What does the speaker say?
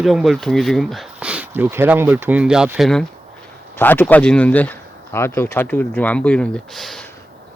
토종벌통이 지금 요 개량벌통인데 앞에는 좌쪽까지 있는데 좌쪽은 좀 안 보이는데.